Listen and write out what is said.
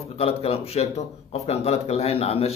Qalad kale u sheegto, qofkaan qaladka lahaynna aa meesha.